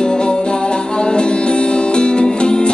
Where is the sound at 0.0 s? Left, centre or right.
Left.